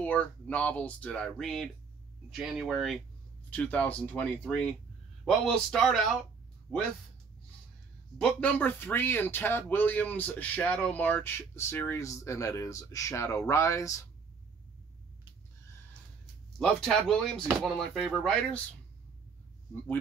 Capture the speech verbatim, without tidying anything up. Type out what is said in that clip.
Four novels did I read in January two thousand twenty-three? Well, we'll start out with book number three in Tad Williams' Shadow March series, and that is Shadow Rise. Love Tad Williams. He's one of my favorite writers. We